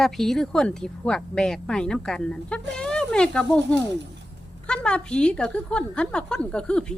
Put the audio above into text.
ว่าผีหรือคนที่พวกแบกไม้นำกันนั่น จักแล้วแม่ก็บ่ฮู้ คันว่าผีก็คือคน คันว่าคนก็คือผี